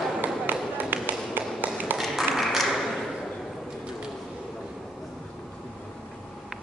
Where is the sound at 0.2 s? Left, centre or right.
Right.